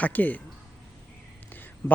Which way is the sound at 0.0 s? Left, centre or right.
Left.